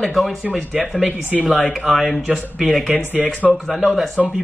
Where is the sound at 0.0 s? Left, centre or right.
Centre.